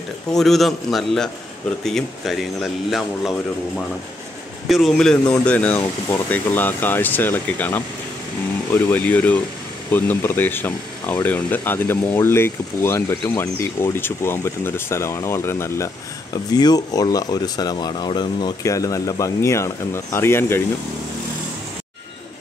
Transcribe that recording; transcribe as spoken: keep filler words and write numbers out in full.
അപ്പോൾ ഒരുവിധം നല്ല വൃത്തിയും കാര്യങ്ങളെല്ലാം ഉള്ള ഒരു റൂമാണ്. ഈ റൂമിൽ നിന്നുകൊണ്ട് തന്നെ നമുക്ക് പുറത്തേക്കുള്ള ആ കാഴ്ചകളൊക്കെ കാണാം. ഒരു വലിയൊരു കുന്നും പ്രദേശം അവിടെയുണ്ട്. അതിന്റെ മുകളിലേക്ക് പോകാൻ പറ്റും, വണ്ടി ഓടിച്ചു പോകാൻ പറ്റുന്നൊരു സ്ഥലമാണ്. വളരെ നല്ല വ്യൂ ഉള്ള ഒരു സ്ഥലമാണ്. അവിടെ നിന്ന് നോക്കിയാൽ നല്ല ഭംഗിയാണ് എന്ന് അറിയാൻ കഴിഞ്ഞു.